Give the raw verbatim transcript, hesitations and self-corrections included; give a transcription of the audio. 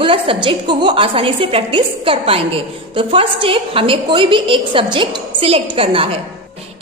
Subject को वो आसानी से प्रैक्टिस कर पाएंगे। तो फर्स्ट स्टेप, हमें कोई भी एक सब्जेक्ट सिलेक्ट करना है।